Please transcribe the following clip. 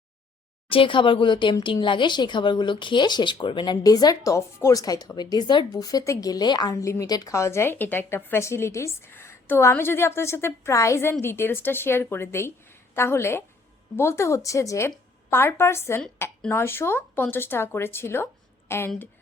যে খাবারগুলো টেম্পটিং লাগে সেই খাবারগুলো খেয়ে শেষ করবেন। আর ডেজার্ট তো অফকোর্স খাইতে হবে। ডেজার্ট বুফেতে গেলে আনলিমিটেড খাওয়া যায়, এটা একটা ফ্যাসিলিটিস। তো আমি যদি আপনাদের সাথে প্রাইস অ্যান্ড ডিটেলসটা শেয়ার করে দেই, তাহলে বলতে হচ্ছে যে পার পারসন 950 টাকা করে ছিল অ্যান্ড।